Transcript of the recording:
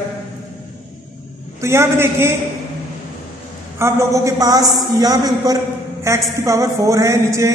तो यहाँ पे देखें आप लोगों के पास यहाँ पे ऊपर x की पावर 4 है, नीचे।